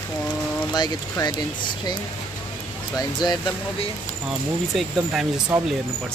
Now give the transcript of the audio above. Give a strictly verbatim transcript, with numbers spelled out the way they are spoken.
Uh, like it quite interesting. So I enjoyed the movie. Movie चाहिँ एकदम दामी छ, सबले हेर्नुपर्छ।